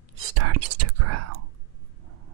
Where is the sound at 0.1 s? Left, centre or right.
Right.